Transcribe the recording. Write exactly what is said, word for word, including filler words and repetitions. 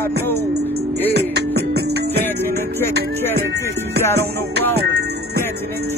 Mode, yeah. Dancing and catching catfishes out on the water. Dancing and